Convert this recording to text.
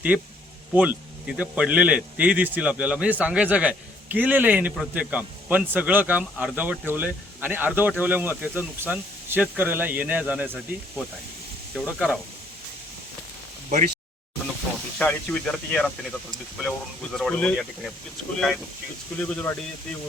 ते पोल तिथे पडलेले आहेत, तेही दिसतील आपल्याला. म्हणजे सांगायचं काय, केलेलं आहे यांनी प्रत्येक काम, पण सगळं काम अर्धवट ठेवलंय आणि अर्धवट ठेवल्यामुळं त्याचं नुकसान शेतकऱ्याला येण्या जाण्यासाठी होत आहे. तेवढं करावं. बरीच नुकसान होते. शाळेचे विद्यार्थी या रस्त्याने जातात, बिचकुल्यावरून, गुजरवाडीवरून या ठिकाणी येतात. काय तुमची बिचकुले, गुजरवाडी, देऊर.